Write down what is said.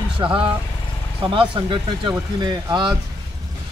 शहा समाज संघटनेच्या वतीने आज.